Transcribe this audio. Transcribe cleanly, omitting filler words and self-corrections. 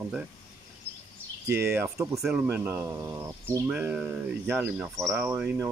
Και αυτό που θέλουμε να πούμε για άλλη μια φορά είναι